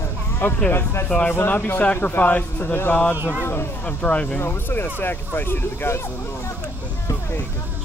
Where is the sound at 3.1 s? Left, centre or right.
Right.